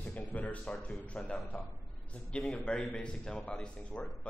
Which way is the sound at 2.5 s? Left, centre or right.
Centre.